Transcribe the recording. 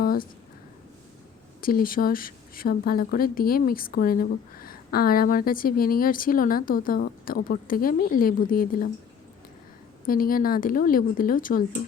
Chilli sauce সব ভালো করে দিয়ে মিক্স করে নেব। আর আমার কাছে ভিনিগার ছিল না, তো ওপর থেকে আমি লেবু দিয়ে দিলাম। ভিনিগার না দিলেও লেবু দিলেও চলবে।